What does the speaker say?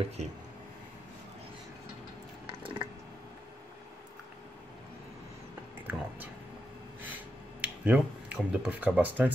Aqui. Pronto. Viu? Como deu pra ficar bastante.